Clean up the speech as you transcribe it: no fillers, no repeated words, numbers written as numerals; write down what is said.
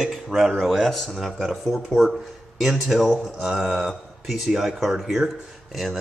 RouterOS, and then I've got a 4-port Intel PCI card here, and